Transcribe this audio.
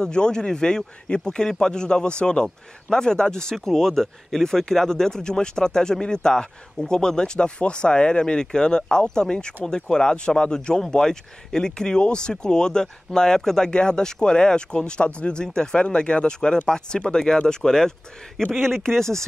De onde ele veio e por que ele pode ajudar você ou não. Na verdade, o ciclo OODA, ele foi criado dentro de uma estratégia militar. Um comandante da Força Aérea Americana, altamente condecorado, chamado John Boyd, ele criou o ciclo OODA na época da Guerra das Coreias, quando os Estados Unidos interferem na Guerra das Coreias, participa da Guerra das Coreias. E por que ele cria esse